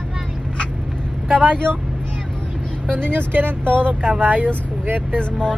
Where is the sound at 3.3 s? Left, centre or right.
Right.